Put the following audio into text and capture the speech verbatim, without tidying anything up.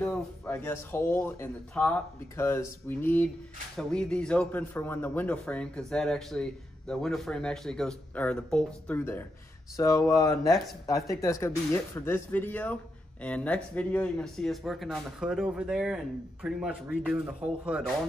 I guess, hole in the top, because we need to leave these open for when the window frame, because that actually, the window frame actually goes, or the bolts through there. So uh, next, I think that's gonna be it for this video. And next video, you're gonna see us working on the hood over there and pretty much redoing the whole hood, all.